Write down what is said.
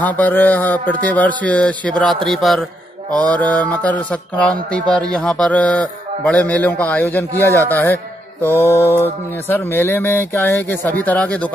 यहाँ पर प्रतिवर्ष शिवरात्रि पर और मकर संक्रांति पर यहाँ पर बड़े मेलों का आयोजन किया जाता है। तो सर, मेले में क्या है कि सभी तरह के दुकान।